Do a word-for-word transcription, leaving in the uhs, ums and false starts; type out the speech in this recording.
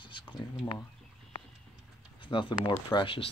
Just cleaning them off. There's nothing more precious.